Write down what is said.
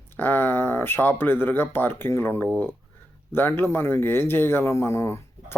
షాపులు ఎదురుగా పార్కింగ్లు ఉండవు. దాంట్లో మనం ఇంకేం చేయగలం మనం?